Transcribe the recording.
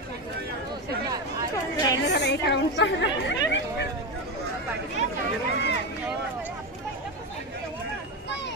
एक राऊंडचा.